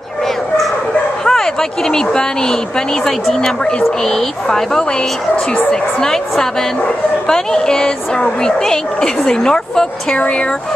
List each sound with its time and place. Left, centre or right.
1.2 s speech: centre